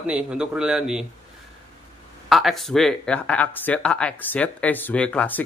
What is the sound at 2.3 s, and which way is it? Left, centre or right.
Speech, centre.